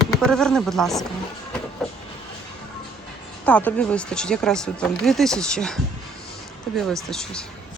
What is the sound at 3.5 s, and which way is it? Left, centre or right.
Speech, centre.